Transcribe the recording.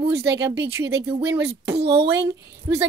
Was like a big tree, like the wind was blowing. It was like.